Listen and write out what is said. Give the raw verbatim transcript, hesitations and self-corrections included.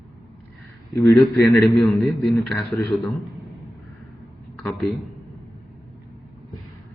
ఈ video three hundred MB ఉంది, దీన్ని ట్రాన్స్ఫర్ చేసి చూద్దాం. కాపీ.